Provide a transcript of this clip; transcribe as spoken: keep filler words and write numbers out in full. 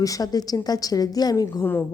ভবিষ্যতের চিন্তা ছেড়ে দিয়ে আমি ঘুমোবো।